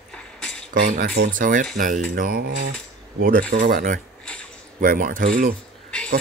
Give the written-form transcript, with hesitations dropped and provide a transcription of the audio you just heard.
Con iPhone 6s này nó vô địch quá các bạn ơi, về mọi thứ luôn. Có.